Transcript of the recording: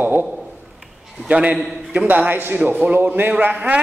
Cho nên chúng ta thấy sứ đồ Phaolô nêu ra hai.